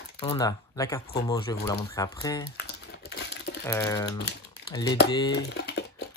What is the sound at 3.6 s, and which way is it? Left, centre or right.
Speech, centre.